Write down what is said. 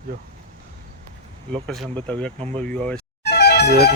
જો લોકેશન બતાવ્યું, એક નંબર વ્યૂ આવે છે. એક.